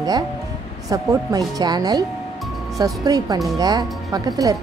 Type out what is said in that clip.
Support my channel, subscribe பண்ணுங்கள். பக்கத்தில்.